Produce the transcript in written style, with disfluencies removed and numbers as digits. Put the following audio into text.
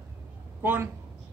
Con.